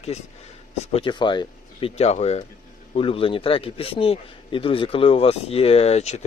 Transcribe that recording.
Spotify підтягує улюблені треки, пісні. І, друзі, коли у вас є 4